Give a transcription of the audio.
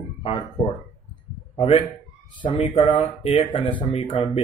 R4. હવે સમીકરણ 1 અને સમીકરણ 2.